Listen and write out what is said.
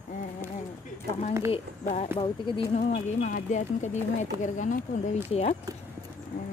තමන්ගේ භෞතික දියුණුව වගේම ආධ්‍යාත්මික දියුණුව ඇති කරගන්න හොඳ විෂයක්.